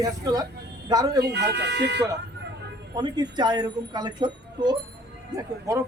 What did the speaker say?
Ash colour, গাঢ় এবং হালকা শেড করা। অনেকেই চায় এরকম কালেকশন। তো দেখেন বড়।